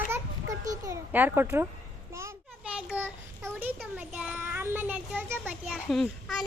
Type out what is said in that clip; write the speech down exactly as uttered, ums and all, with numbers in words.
ಕೊಟ್ಟಿದ್ದರು. ಯಾರು ಕೊಟ್ಟರು? ಮ್ಯಾಮ್, ಬ್ಯಾಗ್ ಉಡಿತು ಮತ್ತೆ ಅಮ್ಮನ ಜೋಜ ಬತ್ತಿಯ.